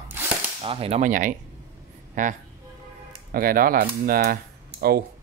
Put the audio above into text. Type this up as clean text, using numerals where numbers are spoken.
Đó thì nó mới nhảy ha. Ok, đó là đinh U.